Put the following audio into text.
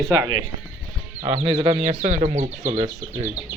আগে। আর আপনি যেটা নিয়ে আসছেন এটা মুরগ চলে আসছে এই।